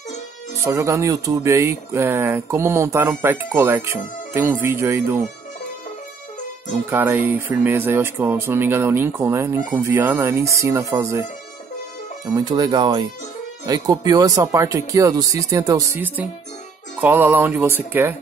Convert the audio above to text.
Só jogar no YouTube aí, como montar um Pack Collection. Tem um vídeo aí de um cara aí, firmeza aí, eu acho que, se não me engano, é o Lincoln, né? Lincoln Viana, ele ensina a fazer. É muito legal aí. Aí copiou essa parte aqui, ó, do System até o System. Cola lá onde você quer.